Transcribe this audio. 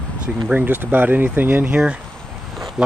So you can bring just about anything in here.